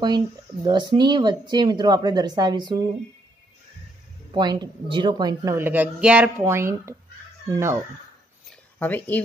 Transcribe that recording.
10ની વચ્ચે મિત્રો આપણે દર્શાવીશું 0.9, એટલે કે 11.9. હવે એ.